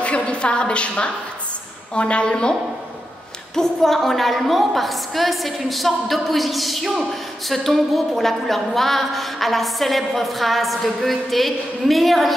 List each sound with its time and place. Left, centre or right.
0.2 s a woman's voice: left
3.5 s a woman's voice: centre